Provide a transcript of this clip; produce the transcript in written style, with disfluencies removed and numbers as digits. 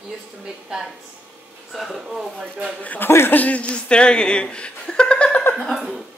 Used to make kites. So I thought, oh my God, what's Oh my gosh, she's just staring at you.